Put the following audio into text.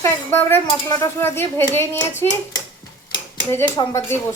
একবারে মশলা টশলা দিয়ে ভেজেই নিয়েছি, ভেজে সম্বাদ দিয়ে।